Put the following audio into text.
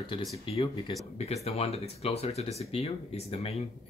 To the CPU, because the one that is closer to the CPU is the main.